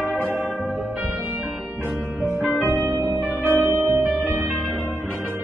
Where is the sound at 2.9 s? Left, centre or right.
Right.